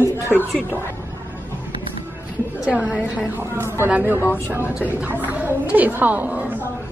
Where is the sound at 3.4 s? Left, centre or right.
Right.